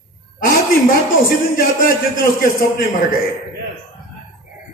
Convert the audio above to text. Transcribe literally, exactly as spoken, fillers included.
आदमी मर तो उसी दिन जाता है जिस दिन उसके सपने मर गए।